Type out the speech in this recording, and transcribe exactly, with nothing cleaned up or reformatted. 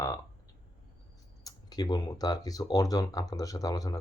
কি বলবো, তার কিছু অর্জন আপনাদের সাথে আলোচনা।